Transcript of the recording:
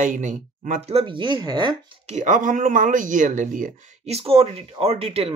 ही नहीं। मतलब ये है कि अब हम लोग मान लो ये ले लिए, इसको और डिटेल।